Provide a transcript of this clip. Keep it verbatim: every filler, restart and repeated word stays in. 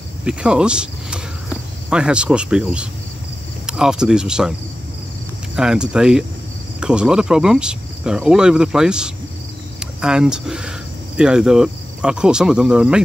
Because I had squash beetles after these were sown, and they cause a lot of problems. They're all over the place, and you know, there were, I caught some of them. There were major.